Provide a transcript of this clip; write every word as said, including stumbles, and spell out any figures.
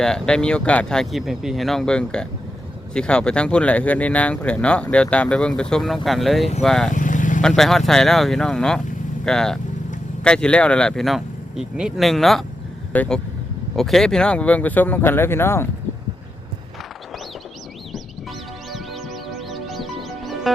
ก็ได้มีโอกาสถ่ายคลิปให้พี่ให้น้องเบิ่งก็ สิเข้าไปทางพุ่นแหละเฮือนในนางพุ่นแหละเนาะเดี๋ยวตามไปเบิ่งไปชมน้องกันเลยว่ามันไปฮอดไสแล้วพี่น้องเนาะก็ ใกล้สิแล้วแล้วแหละพี่น้องอีกนิดนึงเนาะ โอ โอเคพี่น้องไปเบิ่งไปชมน้องกันเลยพี่น้อง